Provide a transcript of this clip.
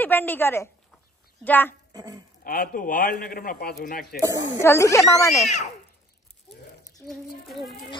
પેંડી કરે જા. આ તું વાળ નગર હમણાં પાછું નાખશે. જલ્દી કે મામાને.